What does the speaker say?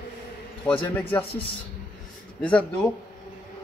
Troisième exercice, les abdos.